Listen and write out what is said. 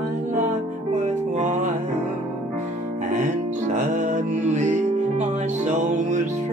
Life worthwhile. And suddenly my soul was